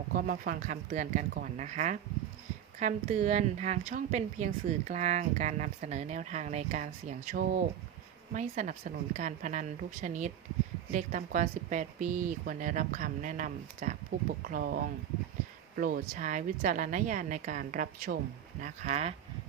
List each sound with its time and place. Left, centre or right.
0.1 s a woman's voice: right
15.8 s a woman's voice: right